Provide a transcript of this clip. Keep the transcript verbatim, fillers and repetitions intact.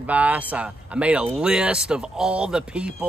Advice. I, I made a list of all the people.